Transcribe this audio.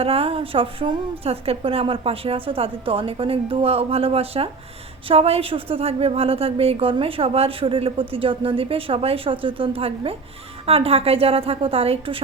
যারা সবসময় সাবস্ক্রাইব করে আমার পাশে আছো তাদের তো অনেক অনেক দোয়া ও ভালোবাসা। সবাই সুস্থ থাকবে, ভালো থাকবে, এই গরমে সবার শরীরের প্রতি যত্ন দিবে, সবাই সচেতন থাকবে। আর ঢাকায় যারা থাকো তারা একটু।